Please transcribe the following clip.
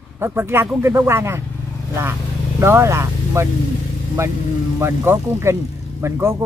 Phật ra cuốn kinh Pháp Hoa nè, là đó là mình có cuốn kinh, mình có.